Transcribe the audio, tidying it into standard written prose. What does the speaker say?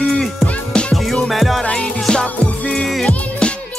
Que o melhor ainda está por vir.